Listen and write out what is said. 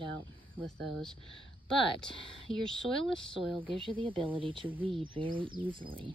Out with those. But your soilless soil gives you the ability to weed very easily.